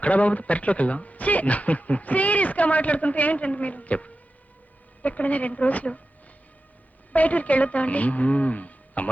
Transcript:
అక్కడ బాబు పెరట్లోకి వెళ్దాం. సీరియస్ గా మాట్లాడుతుంటే ఏంటండి మీరు? చెప్పు. ఎక్కడైనా 2 రోజులు బయట ఊరికి వెళ్ళొద్దామండి. అమ్మ.